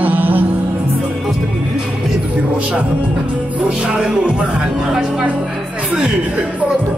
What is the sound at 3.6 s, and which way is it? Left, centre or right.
Music, centre.